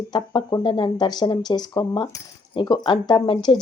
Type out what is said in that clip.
తప్పకుండా నన్ను దర్శనం చేసుకోమ్మా, నీకు అంత మంచి.